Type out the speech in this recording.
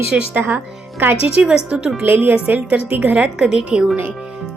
विशेषतः काचेची वस्तू तुटलेली असेल तर ती घरात कधी ठेवू नये.